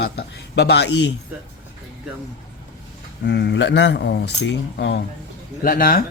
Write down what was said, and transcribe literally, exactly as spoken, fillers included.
Bata. Babae. Kagam. Mm, wala na. Oh, see? Oh. Wala na?